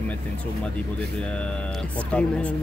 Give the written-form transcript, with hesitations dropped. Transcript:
Permette insomma di poter portare uno